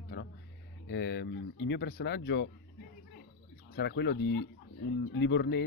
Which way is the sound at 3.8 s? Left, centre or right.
Left.